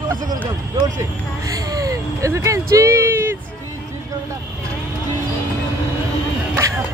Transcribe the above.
जोर से करो, जोर से। इसको कहते चीज। चीज करो बेटा।